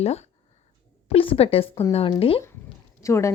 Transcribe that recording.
పులుసు పెట్టేసుకుందామండి. చూడండి.